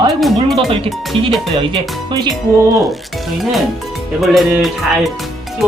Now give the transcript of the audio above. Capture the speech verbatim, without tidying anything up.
아이고, 물 묻어서 이렇게 지지 됐어요. 이제 손 씻고 저희는 애벌레를 잘 키워.